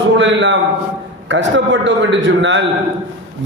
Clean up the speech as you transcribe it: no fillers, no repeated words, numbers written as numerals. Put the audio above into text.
சூழலில் நாம் கஷ்டப்பட்டோம் என்று சொன்னால்.